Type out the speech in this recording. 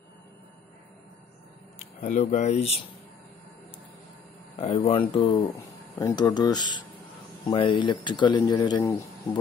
Hello guys, I want to introduce my electrical engineering.